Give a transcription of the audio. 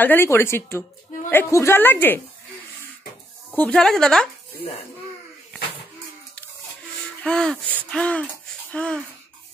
ঝালই করেছি একটু। এই খুব ঝাল লাগছে, খুব ঝাল আছে দাদা। হ্যাঁ হ্যাঁ হ্যাঁ।